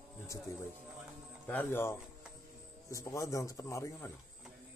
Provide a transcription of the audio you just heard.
Mijeti wae. Bar yo. Wis pokoke ndang cepet mari ngono lho.